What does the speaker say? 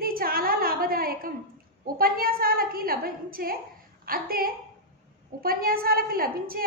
ఇది చాలా లాభదాయకం. ఉపన్యాసాలకి లభించే